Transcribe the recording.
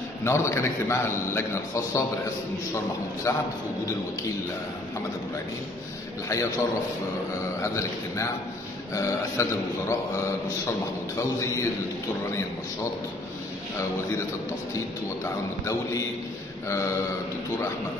النهارده كان اجتماع اللجنة الخاصة برئاسة المستشار محمود سعد في وجود الوكيل محمد أبو العينين. الحقيقة شرف هذا الاجتماع السادة الوزراء المستشار محمود فوزي، الدكتور رانيا المشاط وزيره التخطيط والتعاون الدولي، الدكتور أحمد.